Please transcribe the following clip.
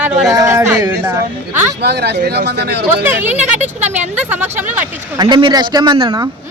ఆ? వస్తే ఈయనే కట్టించుకుంటా, మీ అందరి సమక్షంలో కట్టించుకుంటా. అంటే మీరు రష్మిక మందనా?